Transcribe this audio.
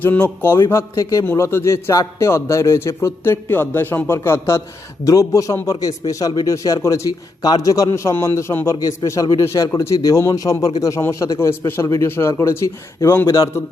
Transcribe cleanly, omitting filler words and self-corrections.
জন্য ক বিভাগ থেকে মূলত যে চারটে অধ্যায় রয়েছে প্রত্যেকটি অধ্যায় সম্পর্কে, অর্থাৎ দ্রব্য সম্পর্কে special video share করেছি, কার্যকারণ সম্বন্ধ সম্পর্কে special video share করেছি, দেহমন সম্পর্কিত সমস্যা থেকেও special video share করেছি এবং